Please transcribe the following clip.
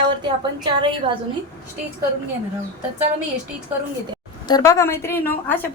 त्यावरती आपण चारही बाजूने स्टिच करून घेणार आहोत. तर चला, मी हे स्टिच करून घेते. तर बघा मैत्रिणींनो, अशा.